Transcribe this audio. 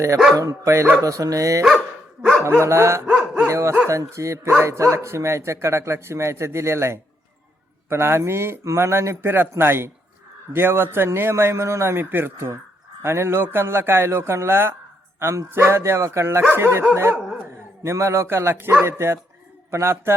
आपण पहिल्यापासून हे आम्हाला देवस्थानची फिरायचं लक्ष्मी यायचं कडक लक्ष्मी यायचं दिलेलं आहे, पण आम्ही मनाने फिरत नाही. देवाचा नियम आहे म्हणून आम्ही फिरतो. आणि लोकांना काय, लोकांना आमच्या देवाकडे लक्ष देत नाहीत, निमा लोक लक्ष देतात. पण आता.